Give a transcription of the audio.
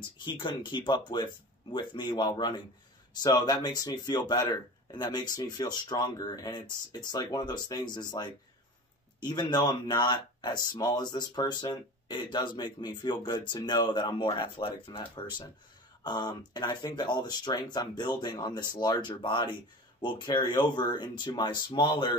He couldn't keep up with me while running. So that makes me feel better, and that makes me feel stronger. And it's like one of those things is like, even though I'm not as small as this person, it does make me feel good to know that I'm more athletic than that person. And I think that all the strength I'm building on this larger body will carry over into my smaller